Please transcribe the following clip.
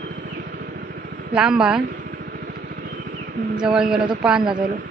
लांब हा. जवळ गेलो तर पळान जातलो.